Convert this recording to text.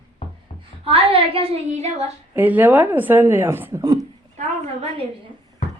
Hayır arkadaşlar, hile var. Elle var ya, sen de yaptın. Tamam, o zaman ben de yapacağım.